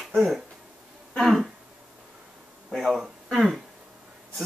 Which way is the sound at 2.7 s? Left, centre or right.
Centre.